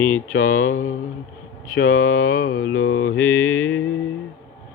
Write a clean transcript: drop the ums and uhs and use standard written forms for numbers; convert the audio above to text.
চল চল হে।